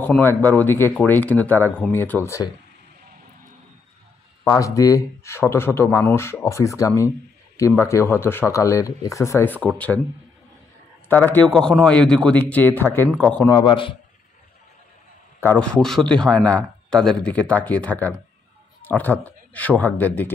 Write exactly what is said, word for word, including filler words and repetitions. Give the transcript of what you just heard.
কখনো একবার ওদিকে করেই কিন্তু তারা ঘুমিয়ে চলছে। পাশ দিয়ে শত শত মানুষ অফিসগামী কিংবা কেউ হয়তো সকালের এক্সারসাইজ করছেন। তারা কেউ কখনো এদিক ওদিক চেয়ে থাকেন, কখনো আবার কারো ফুরসতই হয় না তাদের দিকে তাকিয়ে থাকার, অর্থাৎ সোহাগদের দিকে।